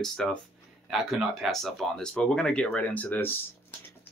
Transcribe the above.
Stuff. I could not pass up on this, but we're going to get right into this.